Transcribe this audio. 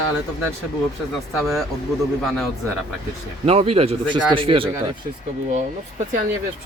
Ale to wnętrze było przez nas całe odbudowywane od zera praktycznie. No widać, że to wszystko Zegary, nie zegary, świeże, tak. Wszystko było, no specjalnie, wiesz,